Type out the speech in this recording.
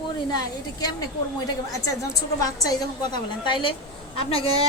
করি না, এটা কেমনে করবো এটা? আচ্ছা, যখন ছোটো বাচ্চা যখন কথা বলেন, তাইলে আপনাকে।